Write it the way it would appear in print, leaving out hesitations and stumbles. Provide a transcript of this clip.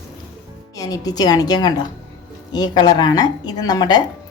ഞാൻ ഇറ്റിച്ച് കാണിക്കാം. കണ്ടോ, ഈ കളറാണ്. ഇത് നമ്മുടെ